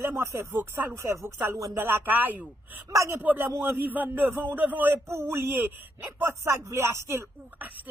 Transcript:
W ap fè voksal, ou fè voksal ou anndan lakay ou. M pa gen pwoblèm ou anvi vann devan ou, devan ou e pou ou l ye. Nenpòt sa k vle achte l, ou achte.